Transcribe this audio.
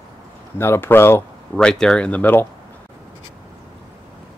Not a pro, right there in the middle.